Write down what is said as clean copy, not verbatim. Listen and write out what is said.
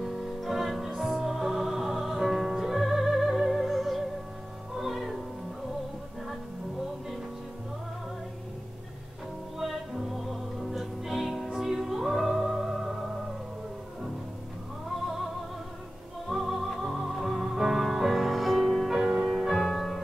And someday I'll know that moment divine when all the things you are are mine.